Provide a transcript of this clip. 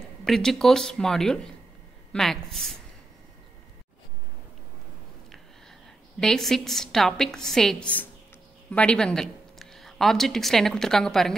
Bridge course module maths. Day 6 topic shapes, வடிவங்கள். ஆப்ஜெக்டிவ்ஸில் என்ன கொடுத்துருக்காங்க பாருங்கள்.